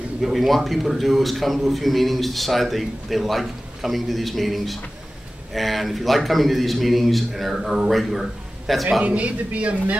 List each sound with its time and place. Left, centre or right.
0.2 s a man's voice: centre
9.0 s a man's voice: right